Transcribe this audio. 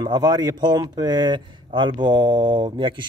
Awarie pompy albo jakiś